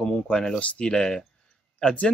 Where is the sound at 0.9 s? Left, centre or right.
Centre.